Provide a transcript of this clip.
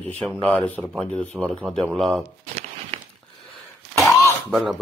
جشن منا رہے۔ سرپنچ دے سمرتھکاں تے حملہ۔ پہلاں۔